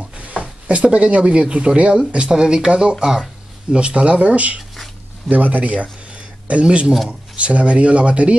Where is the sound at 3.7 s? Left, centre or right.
Right.